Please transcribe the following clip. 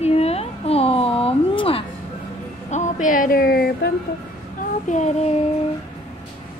Yeah? Oh, mwah. All better. Bumper. All better.